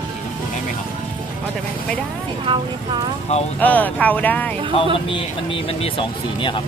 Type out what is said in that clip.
สีชมพูได้ไหมครับ อ๋อแต่ไม่ได้ สีเทาไงคะ เทา เออเทาได้ เทามันมีสองสีเนี่ยครับ